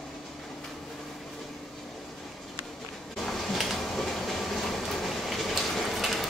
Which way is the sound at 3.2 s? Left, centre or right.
Centre.